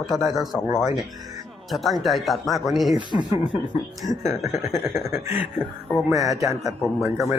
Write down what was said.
ถ้าได้สัก200เนี่ย จะตั้งใจตัดมากกว่านี้ เพราะแม่อาจารย์ตัดผมเหมือนก็ไม่